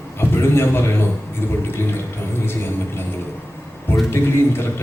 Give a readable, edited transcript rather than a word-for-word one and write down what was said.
അപ്പോഴും ഞാൻ പറയണോ ഇത് പൊളിറ്റിക്കലി ഇൻകറക്റ്റ് ആണ്, ഇത് ചെയ്യാൻ പറ്റില്ല എന്നുള്ളത്? Politically incorrect.